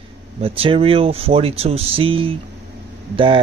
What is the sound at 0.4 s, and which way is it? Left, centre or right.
Speech, right.